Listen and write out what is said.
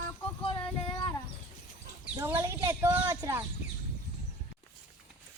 ఒక్కొక్కరు లేదారా? దొంగలు ఇట్లా ఎక్కువ వచ్చురా.